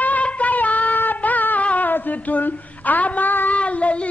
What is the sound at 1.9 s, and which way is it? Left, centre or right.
Female singing, left.